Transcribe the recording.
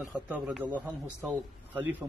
Аль-Хаттаб, رضي الله عنه, стал халифом.